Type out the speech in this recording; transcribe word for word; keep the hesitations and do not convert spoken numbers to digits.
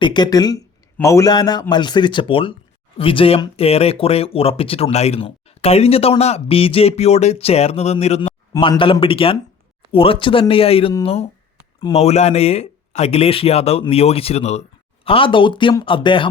ടിക്കറ്റിൽ മൗലാന മത്സരിച്ചപ്പോൾ വിജയം ഏറെക്കുറെ ഉറപ്പിച്ചിട്ടുണ്ടായിരുന്നു. കഴിഞ്ഞ തവണ ബി ജെ പിയോട് ചേർന്ന് നിന്നിരുന്ന മണ്ഡലം പിടിക്കാൻ ഉറച്ചു തന്നെയായിരുന്നു മൗലാനയെ അഖിലേഷ് യാദവ് നിയോഗിച്ചിരുന്നത്. ആ ദൗത്യം അദ്ദേഹം.